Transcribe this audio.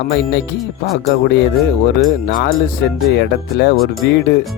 நம்ம இன்னைக்கு பார்க்கக்கூடியது ஒரு 4 சென்ட் இடத்துல ஒரு வீடு.